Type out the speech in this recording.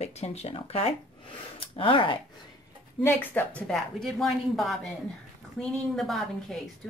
Tension, okay? All right. Next up to bat, we did winding bobbin, cleaning the bobbin case. Do